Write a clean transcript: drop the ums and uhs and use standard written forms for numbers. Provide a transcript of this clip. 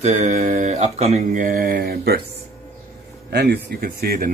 Upcoming births. And you can see the